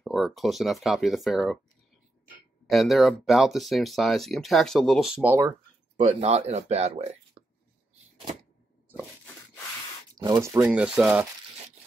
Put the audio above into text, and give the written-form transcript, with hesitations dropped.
Or close enough copy of the Pharaoh. And they're about the same size. The Imtac's a little smaller, but not in a bad way. So now let's bring this.